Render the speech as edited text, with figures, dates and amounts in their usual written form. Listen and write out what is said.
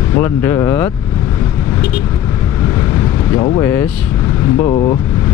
Nglendet. Ya wes, mbuh.